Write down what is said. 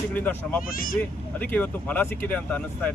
ತಿಂಗಳಿಂದ ಶ್ರಮ ಪಟ್ಟಿದ್ವಿ, ಅದಕ್ಕೆ ಇವತ್ತು ಫಲ ಸಿಕ್ಕಿದೆ ಅಂತ ಅನ್ನಿಸ್ತಾ ಇದೆ.